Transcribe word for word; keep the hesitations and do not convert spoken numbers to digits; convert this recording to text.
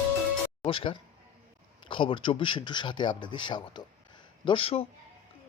নমস্কার, খবর চব্বিশ ইন্টুর সাথে আপনাদের স্বাগত। দর্শক।